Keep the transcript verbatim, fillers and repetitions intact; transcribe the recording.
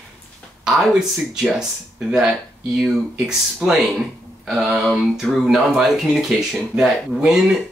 I would suggest that you explain um, through nonviolent communication that when